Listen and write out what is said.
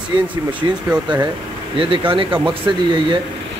CNC machines पे होता है। ये दिखाने का मकसद ही यही है।